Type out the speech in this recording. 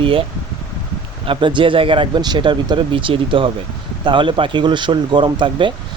দিয়ে আপনি যে জায়গায় রাখবেন সেটার ভিতরে বিছিয়ে দিতে হবে, তাহলে পাখিগুলোর শরীর গরম থাকবে।